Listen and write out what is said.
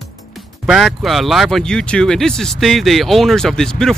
Back live on YouTube, and this is Steve, the owners of this beautiful.